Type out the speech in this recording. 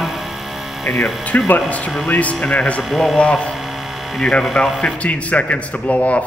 And you have two buttons to release, and that has a blow off, and you have about 15 seconds to blow off.